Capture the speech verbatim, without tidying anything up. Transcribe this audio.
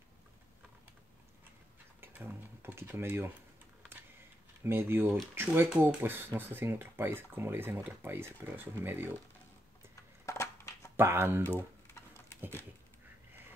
Queda un poquito medio, medio chueco, pues no sé si en otros países, como le dicen en otros países, pero eso es medio pando.